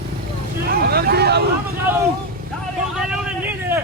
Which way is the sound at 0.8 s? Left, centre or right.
Right.